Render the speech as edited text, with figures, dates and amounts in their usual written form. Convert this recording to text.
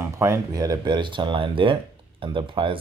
Point we had a bearish trend line there, and the price